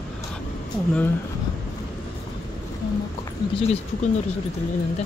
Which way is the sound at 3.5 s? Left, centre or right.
Left.